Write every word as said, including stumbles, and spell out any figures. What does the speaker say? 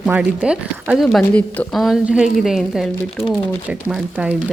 ಮಾಡಿದ್ದೆ, ಅದು ಬಂದಿತ್ತು. ಹೇಗಿದೆ ಅಂತ ಹೇಳ್ಬಿಟ್ಟು ಚೆಕ್ ಮಾಡ್ತಾ ಇದ್ದೆ.